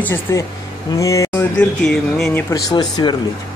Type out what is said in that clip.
Количестве не дырки мне не пришлось сверлить.